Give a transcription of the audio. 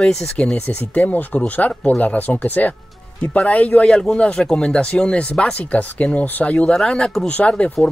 Veces que necesitemos cruzar por la razón que sea. Y para ello hay algunas recomendaciones básicas que nos ayudarán a cruzar de forma